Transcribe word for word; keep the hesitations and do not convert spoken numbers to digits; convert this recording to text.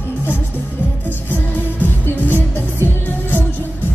И каждой клеточкой ты мне так сильно нужен.